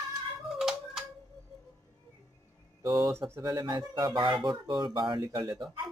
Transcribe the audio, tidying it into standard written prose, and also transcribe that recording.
तो सबसे पहले मैं इसका बाहर बोर्ड को बाहर निकाल लेता हूँ।